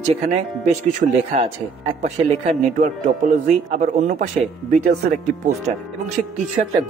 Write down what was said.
যেখানে বেশ কিছু লেখা আছে। এক পাশে লেখা নেটওয়ার্ক টপোলজি, আবার অন্য পাশে বিটলসের একটি পোস্টার, এবং সে কিছু একটা।